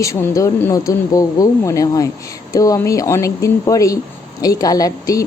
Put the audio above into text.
সুন্দর নতুন বউ বউ মনে হয়। তো আমি অনেক দিন পরেই এই কালারটি।